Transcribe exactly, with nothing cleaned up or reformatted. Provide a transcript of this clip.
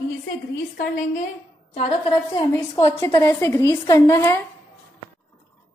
घी से ग्रीस कर लेंगे। चारों तरफ से हमें इसको अच्छे तरह से ग्रीस करना है।